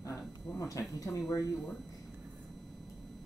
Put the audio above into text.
One more time, can you tell me where you work?